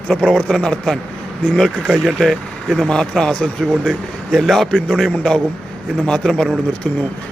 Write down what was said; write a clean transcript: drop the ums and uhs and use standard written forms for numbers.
പത്രപ്രവർത്തനം നടത്താൻ നിങ്ങൾക്ക് കഴിയട്ടെ എന്ന് മാത്രം ആശംസിച്ചുകൊണ്ട് എല്ലാ പിന്തുണയും ഉണ്ടാകും എന്ന് മാത്രം പറഞ്ഞുകൊണ്ട് നിർത്തുന്നു.